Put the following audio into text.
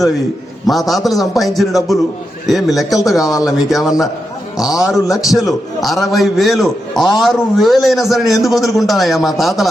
అవి మా తాతలు సంపాదించిన డబ్బులు. ఏమి లెక్కలతో కావాలా మీకేమన్నా? 6,60,000, 6,000 అయినా సరే నేను ఎందుకు వదులుకుంటానయ్యా మా తాతల?